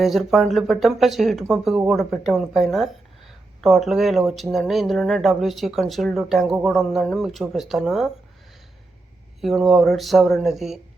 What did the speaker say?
Razor పాయింట్లు పెట్టాం, plus heat పంపుకి కూడా పెట్టాము పైన. టోటల్గా ఇలా వచ్చిందండి. ఇందులోనే WC concealed tank కూడా ఉందండి, మీకు చూపిస్తాను. ఇవన్నీ over head shower అనేది.